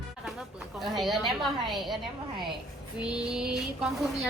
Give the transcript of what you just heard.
กันมาเปิดกล่อง เออให้เอิ้นแนมมาให้เอิ้นแนมมาให้ วีกล่องทุ่มยัง